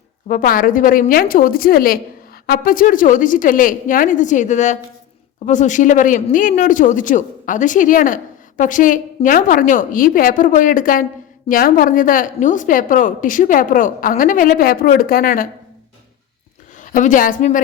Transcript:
അപ്പോൾ പാർവതി പറയും, ഞാൻ ചോദിച്ചതല്ലേ, അപ്പച്ചിയോട് ചോദിച്ചിട്ടല്ലേ ഞാനിത് ചെയ്തത്. അപ്പോൾ സുശീല പറയും, നീ എന്നോട് ചോദിച്ചു, അത് ശരിയാണ്. പക്ഷേ ഞാൻ പറഞ്ഞോ ഈ പേപ്പർ പോയി എടുക്കാൻ? ഞാൻ പറഞ്ഞത് ന്യൂസ് പേപ്പറോ ടിഷ്യൂ പേപ്പറോ അങ്ങനെ വല്ല പേപ്പറോ എടുക്കാനാണ്. അപ്പോൾ ജാസ്മിൻ പറയും,